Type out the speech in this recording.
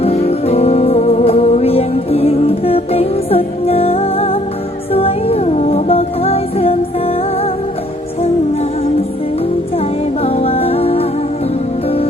ผู้เวียงพิงคือปิงสุดงาม สวยอยู่บ่เคยเสื่อมทรามช่างงามซึ้งใจบ่วาย